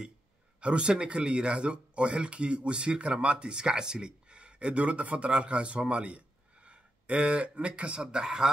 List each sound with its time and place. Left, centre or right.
0.6 s speech: right